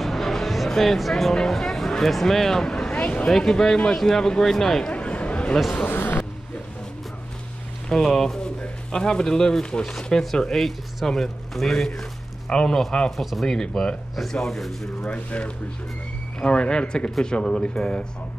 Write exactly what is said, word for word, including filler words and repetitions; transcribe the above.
Spencer, yes ma'am. Thank you very much. You have a great night. Let's go. Hello. I have a delivery for Spencer H. Just tell me to leave it. I don't know how I'm supposed to leave it, but it's all good. You're right there. Appreciate it. All right, I gotta take a picture of it really fast.